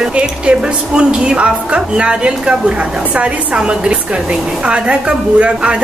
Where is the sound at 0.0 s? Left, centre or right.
Right.